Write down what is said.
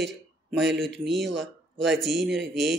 Моя Людмила, Владимир.